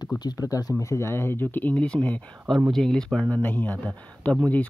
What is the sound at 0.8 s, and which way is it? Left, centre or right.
Speech, left.